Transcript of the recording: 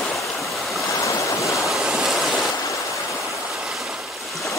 (no speech)